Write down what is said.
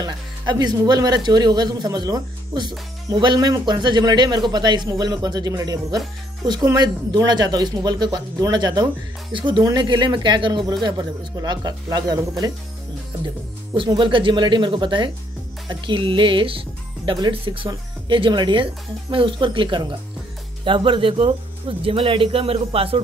अब इस मोबाइल मेरा चोरी होगा तुम समझ लो। उस मोबाइल में कौन सा जीमेल आईडी है मेरे को पता है, इस मोबाइल में कौन सा जीमेल आईडी है बोलकर उसको मैं ढूंढना चाहता हूँ, इस मोबाइल का ढूंढना चाहता हूँ। इसको ढूंढने के लिए मैं क्या करूँगा बोलो तो यहाँ पर देखो, इसको लॉक डालूंगा पहले। अब देखो उस मोबाइल का जीमेल आईडी मेरे को पता है, अखिलेश 8861 ये जीमेल आईडी है, मैं उस पर क्लिक करूँगा। यहाँ पर देखो उस जीमेल आईडी का मेरे को पासवर्ड।